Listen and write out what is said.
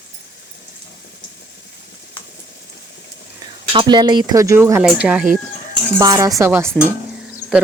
आपल्याला इथं जेव घालायचे आहेत 12 सवासणी. तर